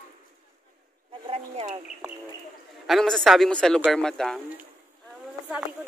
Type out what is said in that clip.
Nagranyag. Anong masasabi mo sa lugar, madam? Masasabi ko.